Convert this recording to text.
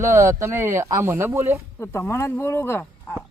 એટલે તમે આ મને બોલ્યો? તો તમને જ બોલું કે.